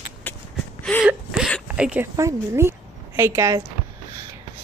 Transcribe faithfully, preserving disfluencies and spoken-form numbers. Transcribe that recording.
I get funny. Hey guys.